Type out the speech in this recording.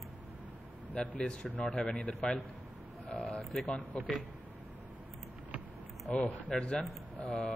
That place should not have any other file. Click on OK. Oh, that's done.